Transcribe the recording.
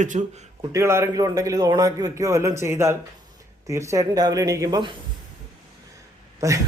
വെച്ചു. കുട്ടികളാരെങ്കിലും ഉണ്ടെങ്കിൽ ഇത് ഓണാക്കി വെക്കുകയോ വല്ലതും ചെയ്താൽ തീർച്ചയായിട്ടും രാവിലെ എണീക്കുമ്പം.